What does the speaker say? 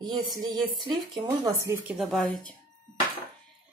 Если есть сливки, можно сливки добавить.